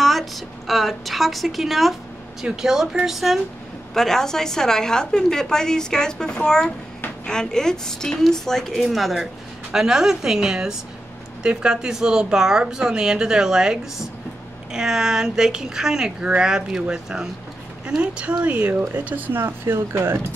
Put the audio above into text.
Not toxic enough to kill a person, but as I said, I have been bit by these guys before, and it stings like a mother. Another thing is, they've got these little barbs on the end of their legs, and they can kind of grab you with them. And I tell you, it does not feel good.